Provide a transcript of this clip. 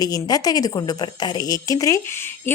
ತೆಗೆದುಕೊಂಡು ಬರ್ತಾರೆ. ಏಕೆಂದರೆ.